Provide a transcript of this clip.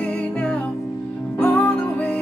Now I'm all the way.